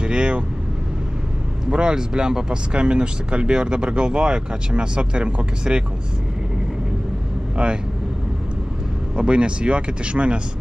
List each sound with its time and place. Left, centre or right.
0.0 s vehicle: centre
1.7 s speech: centre
7.5 s speech: centre
9.1 s speech: right